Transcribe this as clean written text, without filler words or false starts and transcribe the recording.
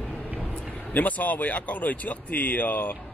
Nếu mà so với Accord đời trước thì